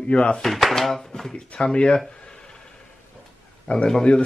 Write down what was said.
URC car. I think it's Tamiya. And then on the other